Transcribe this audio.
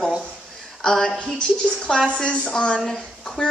He teaches classes on queer.